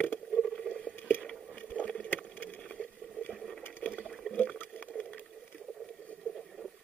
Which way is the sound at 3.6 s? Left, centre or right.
Left.